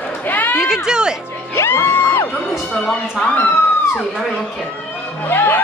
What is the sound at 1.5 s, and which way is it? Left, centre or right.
Music, left.